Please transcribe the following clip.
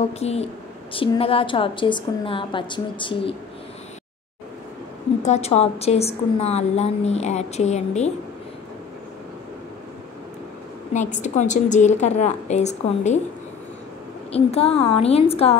చిన్నగా చాప్ చేసుకున్న పచ్చిమిర్చి, ఇంకా చాప్ చేసుకున్న అల్లాన్ని యాడ్ చేయండి. నెక్స్ట్ కొంచెం జీలకర్ర వేసుకోండి. ఇంకా ఆనియన్స్.